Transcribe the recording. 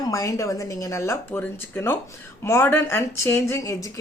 மைண்டை வந்து நீங்கள் நல்லா புரிஞ்சுக்கணும். Modern and changing.